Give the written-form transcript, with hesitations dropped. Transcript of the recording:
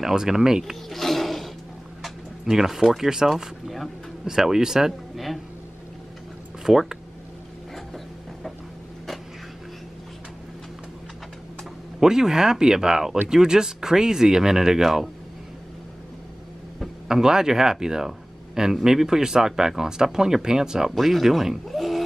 I was gonna make. You're gonna fork yourself? Yeah. Is that what you said? Yeah. Fork? What are you happy about? Like, you were just crazy a minute ago. I'm glad you're happy, though. And maybe put your sock back on. Stop pulling your pants up. What are you doing?